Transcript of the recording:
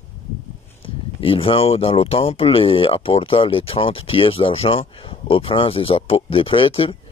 Il vint dans le temple et apporta les 30 pièces d'argent au prince des prêtres.